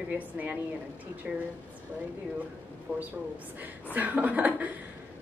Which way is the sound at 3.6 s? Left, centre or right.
Right.